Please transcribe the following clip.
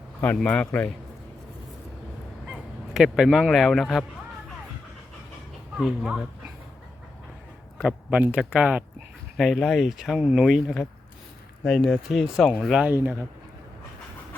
หวานมากเลย เก็บไปมั่งแล้วนะครับ นี่นะครับ กับบรรยากาศในไร่ช่างนุ้ยนะครับ ในเนื้อที่2 ไร่นะครับ